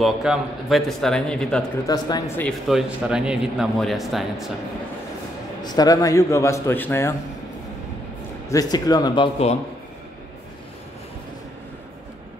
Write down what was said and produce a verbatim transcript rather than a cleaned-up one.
Блока. В этой стороне вид открыт останется, и в той стороне вид на море останется. Сторона юго-восточная. Застекленный балкон.